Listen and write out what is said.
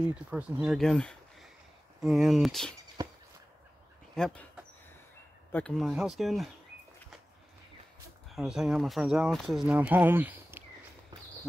YouTube person here again, and yep, back in my house again. I was hanging out with my friend Alex's, now I'm home.